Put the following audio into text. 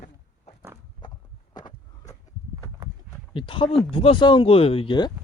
이 탑은 누가 쌓은 거예요, 이게?